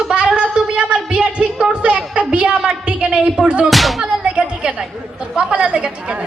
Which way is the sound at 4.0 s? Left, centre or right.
Right.